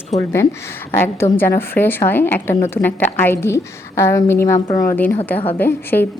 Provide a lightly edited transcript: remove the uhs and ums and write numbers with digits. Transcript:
খুলবেন, একদম যেন ফ্রেশ হয়, একটা নতুন একটা আইডি, মিনিমাম 15 দিন হতে হবে। সেই।